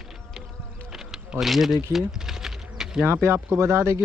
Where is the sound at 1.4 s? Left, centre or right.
Centre.